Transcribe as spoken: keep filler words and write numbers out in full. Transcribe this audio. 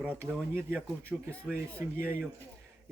Брат Леонід Яковчук із своєю сім'єю.